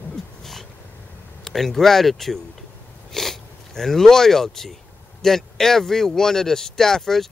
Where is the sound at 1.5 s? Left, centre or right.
Centre.